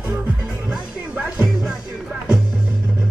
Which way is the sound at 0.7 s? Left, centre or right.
Centre.